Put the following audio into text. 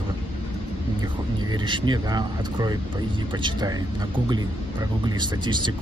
Вот не веришь мне, да, открой, пойди, почитай на гугле, прогугли статистику.